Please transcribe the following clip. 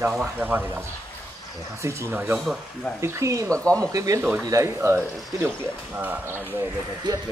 Ra hoa thì làm gì? Để ta duy trì nòi giống thôi. Thì khi mà có một cái biến đổi gì đấy ở cái điều kiện về thời tiết.